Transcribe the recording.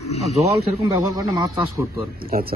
জল সেরকম ব্যবহার করে না, মাছ চাষ করতো আর কি। আচ্ছা।